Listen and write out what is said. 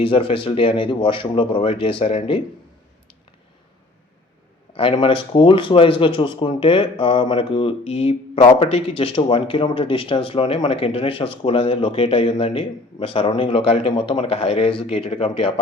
Geyser facility అనేది వాష్రూమ్లో provide చేశారండి. And మన స్కూల్స్ వైజ్గా చూసుకుంటే మనకు ఈ ప్రాపర్టీకి జస్ట్ 1 కిలోమీటర్ డిస్టెన్స్లోనే మనకి ఇంటర్నేషనల్ స్కూల్ అనేది లొకేట్ అయ్యి ఉందండి. సరౌండింగ్ లొకాలిటీ మొత్తం మనకి high rise gated community.